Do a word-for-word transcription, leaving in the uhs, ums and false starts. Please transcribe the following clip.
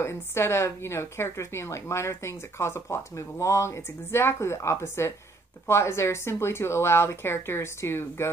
Instead of, you know, characters being like minor things that cause the plot to move along, it's exactly the opposite. The plot is there simply to allow the characters to go.